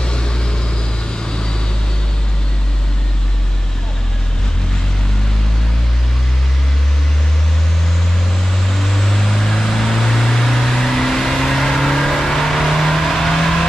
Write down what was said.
(no speech)